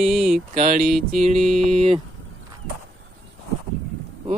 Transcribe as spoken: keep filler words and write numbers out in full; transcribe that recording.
काळी चिडी.